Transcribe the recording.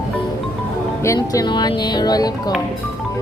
Yan, kinuha niya yung roll ko.